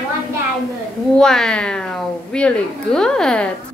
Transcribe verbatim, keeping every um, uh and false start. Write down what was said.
One diamond. Wow, really good.